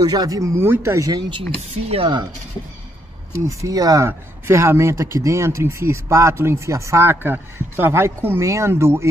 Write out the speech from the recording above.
Eu já vi muita gente enfia ferramenta aqui dentro, enfia espátula, enfia faca, só vai comendo.